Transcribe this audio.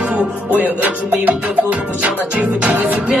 我要扼住命运的喉咙，不想那几分机会碎片。